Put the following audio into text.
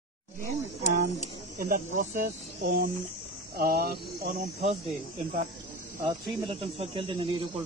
And in that process, on Thursday, in fact, three militants were killed in an area called.